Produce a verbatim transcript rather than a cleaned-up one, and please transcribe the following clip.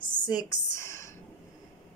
Six.